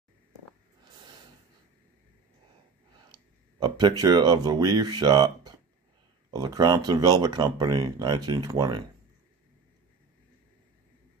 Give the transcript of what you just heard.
A picture of the weave shop of the Crompton Velvet Company, 1920.